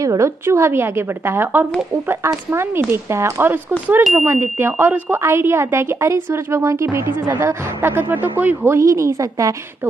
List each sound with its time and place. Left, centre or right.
0.0 s a woman's voice: right
8.7 s speech: right